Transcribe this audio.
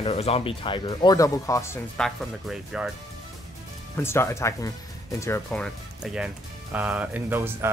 Or Zombie Tiger or double Costans back from the graveyard and start attacking into your opponent again in those